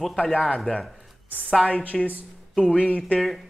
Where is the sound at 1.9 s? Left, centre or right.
Centre.